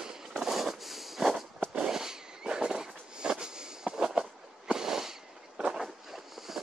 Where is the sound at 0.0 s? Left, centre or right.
Centre.